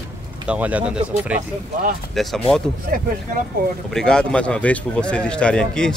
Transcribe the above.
Dá uma olhada nessa frente dessa moto. Obrigado mais uma vez por vocês estarem aqui.